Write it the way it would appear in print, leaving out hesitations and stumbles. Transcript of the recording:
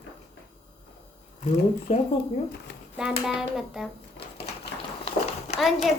Yo, güzel kokuyor. Ben beğenmedim. Önce